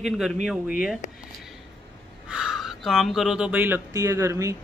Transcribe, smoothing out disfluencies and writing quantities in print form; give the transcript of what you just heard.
लेकिन गर्मी हो गई है, काम करो तो भाई लगती है गर्मी।